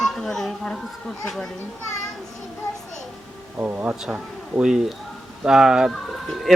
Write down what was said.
করতে পারি, ভালো কিছু করতে পারি। ও আচ্ছা, ওই।